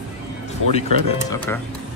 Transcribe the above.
40 credits, okay.